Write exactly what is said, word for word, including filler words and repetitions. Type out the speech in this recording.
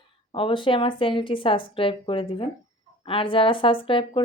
অবশ্যই আমার চ্যানেলটি সাবস্ক্রাইব করে দিবেন। আর যারা সাবস্ক্রাইব করে